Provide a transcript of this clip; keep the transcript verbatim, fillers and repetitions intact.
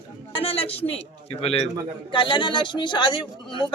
Kalyana Lakshmi. ఇవ్వలేదు. కళ్యాణ లక్ష్మి, షాది.